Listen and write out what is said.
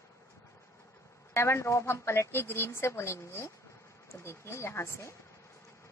7 रो अब हम पलट के ग्रीन से बुनेंगे। तो देखिए यहाँ से।